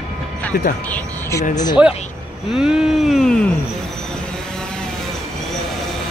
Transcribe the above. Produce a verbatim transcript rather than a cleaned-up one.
됐다. 됐다, 됐다. 어야. 음.